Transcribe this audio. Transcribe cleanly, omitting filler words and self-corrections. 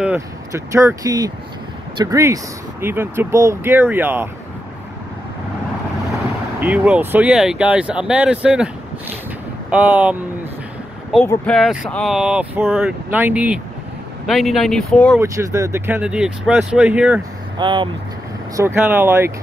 To Turkey, to Greece, even to Bulgaria. You will. So yeah, guys, Madison overpass for 9094, which is the Kennedy Expressway here. So kind of like